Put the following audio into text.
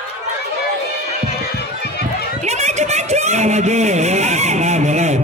Ya maju, maju. Ya maju, ya, nah, boleh.